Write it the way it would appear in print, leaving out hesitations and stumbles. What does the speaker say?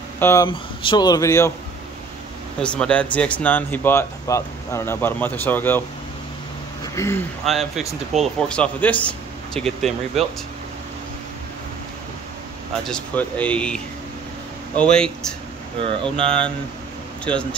Short little video. This is my dad's ZX9 he bought about, I don't know, about a month or so ago. I am fixing to pull the forks off of this to get them rebuilt. I just put a 08 or 09 2010.